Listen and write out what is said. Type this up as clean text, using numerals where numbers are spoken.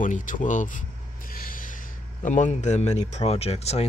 2012. Among the many projects, I